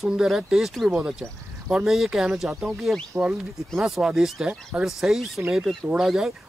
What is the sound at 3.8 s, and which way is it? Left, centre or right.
Speech, centre.